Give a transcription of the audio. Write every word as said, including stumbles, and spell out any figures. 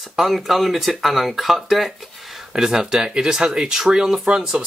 Un unlimited and uncut deck. It doesn't have deck. It just has a tree on the front, so